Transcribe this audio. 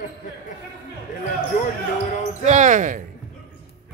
They let Jordan do it all the time. Dang.